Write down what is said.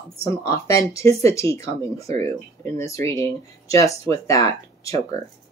Some authenticity coming through in this reading just with that choker.